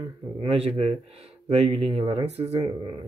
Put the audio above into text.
Мына жерде заявлениеларыңыз сіздің.